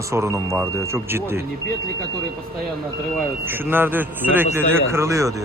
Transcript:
Sorunum var diyor. Çok ciddi. Вот они, петли, которые постоянно отрываются. Şunlar diyor sürekli diyor Постоянно. Kırılıyor diyor.